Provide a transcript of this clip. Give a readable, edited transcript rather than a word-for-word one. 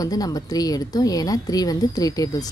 வந்து நம்ம 3 எடுத்தோம். ஏன்னா 3 வந்து 3 டேபிள்ஸ்.